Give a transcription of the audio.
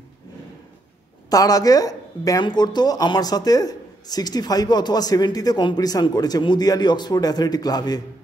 তার আগে ব্যায়াম করতো আমার সাথে, 65 অথবা 70-তে কম্পিটিশান করেছে মুদিয়ালি অক্সফোর্ড অ্যাথলেটিক ক্লাবে।